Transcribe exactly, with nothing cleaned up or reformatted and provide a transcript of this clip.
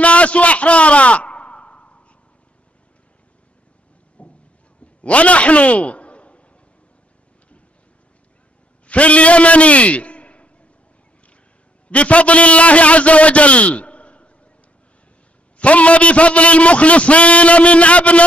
الناس أحرارا. ونحن في اليمن بفضل الله عز وجل ثم بفضل المخلصين من أبناء.